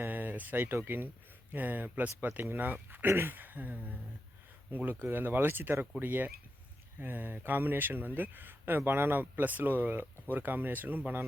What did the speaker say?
சைட்டோகின் plus பார்த்திங்கன்னா உங்களுக்கு அந்த வளர்ச்சி தரக்கூடிய காம்பினேஷன் வந்து பனானா ப்ளஸில் ஒரு காம்பினேஷனும் பனானா.